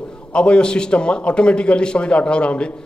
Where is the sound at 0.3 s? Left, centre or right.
Left.